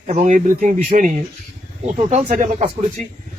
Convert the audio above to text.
এবং এভরিথিং বিষয় নিয়ে ও টোটাল সাইডে আমরা কাজ করেছি।